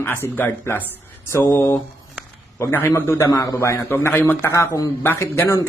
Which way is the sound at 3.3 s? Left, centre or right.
Left.